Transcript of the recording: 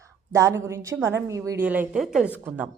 దాని గురించి మనం ఈ వీడియోలో అయితే తెలుసుకుందాం.